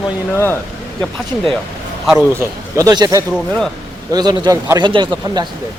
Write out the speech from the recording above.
어머니는 이제 파신대요. 바로 여기서 8시에 배 들어오면은 여기서는 저기 바로 현장에서 판매하신대요.